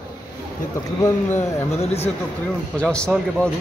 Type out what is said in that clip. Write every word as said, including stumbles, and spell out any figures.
ये तकरीबन अहमद अली से तकरीबन पचास साल के बाद।